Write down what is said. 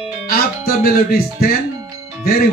After Melody stand very